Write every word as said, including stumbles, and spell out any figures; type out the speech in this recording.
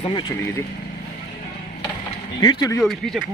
चली जी, पीठ चली होगी पीछे।